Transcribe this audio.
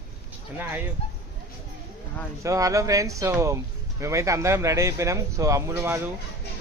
అన్న అయ్యో. So hello friends, so మేమైతే అందరం రెడీ అయిపోయినాం. సో అమ్ములు వాళ్ళు.